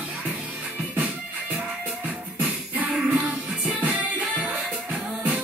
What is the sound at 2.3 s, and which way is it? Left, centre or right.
Music, right.